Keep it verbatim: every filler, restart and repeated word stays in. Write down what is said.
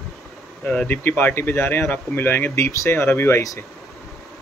दीप की पार्टी पे जा रहे हैं और आपको मिलवाएंगे दीप से और अभी भाई से।